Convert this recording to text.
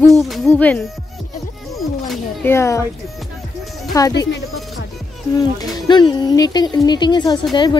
Woven. Everything is woven here. Yeah. Khadi. It's made up of khadi. No, knitting is also there, but.